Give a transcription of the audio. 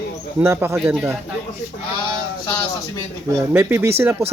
Napakaganda. Sa simento. Yan. May PVC lang po sa